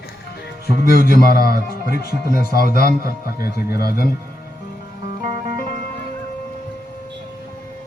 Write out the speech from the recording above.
સુખદેવજી મહારાજ પરીક્ષિતને સાવધાન કરતા કહે છે કે રાજન,